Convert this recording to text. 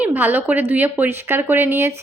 ভালো করে ধুয়ে পরিষ্কার করে নিয়েছি।